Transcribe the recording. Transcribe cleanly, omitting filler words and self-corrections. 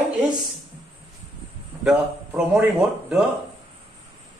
Is the promoting what? The